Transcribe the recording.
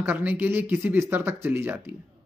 करने के लिए किसी भी स्तर तक चली जाती है।